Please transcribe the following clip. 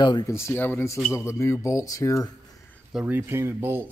You can see evidences of the new bolts here, the repainted bolts.